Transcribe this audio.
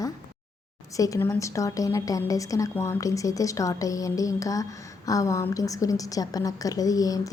Second month start అయిన 10 డేస్కి నాకు వామిటింగ్స్ అయితే స్టార్ట్ అయ్యాయండి. ఇంకా ఆ వామిటింగ్స్ గురించి చెప్పనక్కర్లేదు. ఏం.